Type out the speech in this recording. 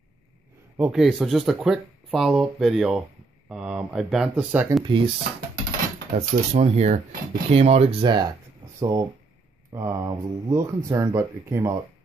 Okay, so just a quick follow-up video. I bent the second piece. That's this one here. It came out exact. So I was a little concerned, but it came out.